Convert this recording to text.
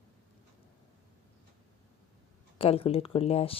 Calculate করলে আসে।